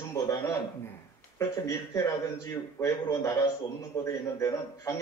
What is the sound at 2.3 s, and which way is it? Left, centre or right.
Speech, left.